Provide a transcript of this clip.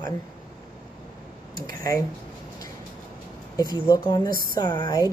Okay. If you look on the side,